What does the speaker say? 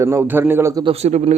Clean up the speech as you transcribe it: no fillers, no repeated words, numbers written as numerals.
എന്ന ഉദ്ധരണികളൊക്കെ തഫ്സീർ ഇബ്നു